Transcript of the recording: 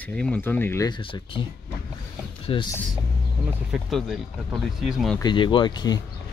Sí, hay un montón de iglesias aquí. Pues son los efectos del catolicismo que llegó aquí.